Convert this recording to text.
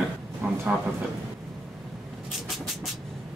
On top of it.